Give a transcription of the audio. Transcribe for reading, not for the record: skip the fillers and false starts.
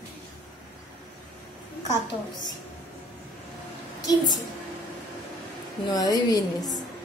14. 15. No adivines.